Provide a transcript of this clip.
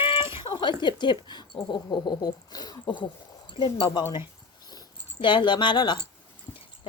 โอ้ยเจ็บเจ็บโอ้โห โอ้โห เล่นเบาๆหน่อย เดี๋ยวเหลือมาแล้วเหรอ